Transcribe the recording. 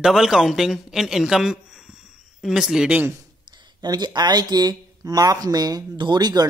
Double counting in income misleading, यानी कि आय के माप में दोहरी।